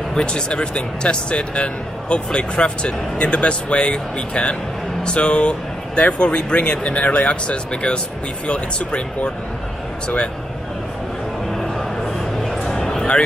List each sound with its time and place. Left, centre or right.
0.1 s speech: left
7.5 s speech: left
11.5 s music: centre
12.6 s a sound: centre